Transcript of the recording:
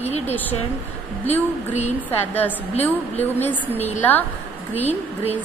Iridescent blue green feathers. Blue, blue means Neela, green, green.